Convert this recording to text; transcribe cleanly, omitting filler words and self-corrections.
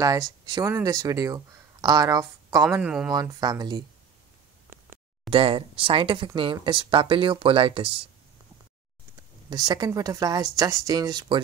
Flies shown in this video are of common Mormon family. Their scientific name is Papilio polytes. The second butterfly has just changed its position.